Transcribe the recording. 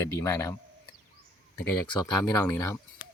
ดีมากนะครับ แต่ก็อยากสอบถามพี่น้องนี่นะครับ